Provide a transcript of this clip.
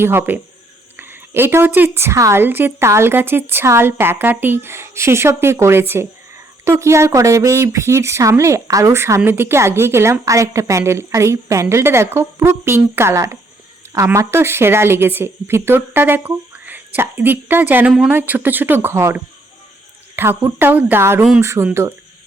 হবে। এটা হচ্ছে ছাল, যে তাল গাছের ছাল প্যাকাটি সেসব দিয়ে করেছে। তো কি আর করা যাবে, এই ভিড় সামলে আরও সামনের দিকে আগিয়ে গেলাম আর একটা প্যান্ডেল। আর এই প্যান্ডেলটা দেখো পুরো পিঙ্ক কালার, আমার তো সেরা লেগেছে। ভিতরটা দেখো, চারিদিকটা যেন মনে হয় ছোট ছোট ঘর। ঠাকুরটাও দারুণ সুন্দর।